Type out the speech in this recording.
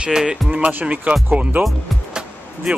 מה שנקרא קונדו.